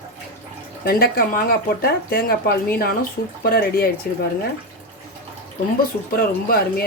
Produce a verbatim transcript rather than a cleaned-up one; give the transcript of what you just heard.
வெண்டைக்காய் மாங்காய் போட்டால் தேங்காய் பால் மீனானும் சூப்பராக ரெடி ஆகிடுச்சுன்னு பாருங்கள். ரொம்ப சூப்பராக, ரொம்ப அருமையாக.